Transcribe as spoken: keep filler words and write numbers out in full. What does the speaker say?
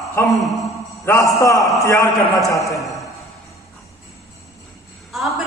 हम रास्ता अख्तियार करना चाहते हैं। आप।